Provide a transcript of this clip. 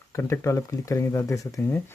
Contact वाले पर click करेंगे तो आप देख सकते हैं।